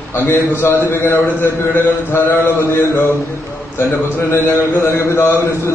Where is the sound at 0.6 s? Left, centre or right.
Left.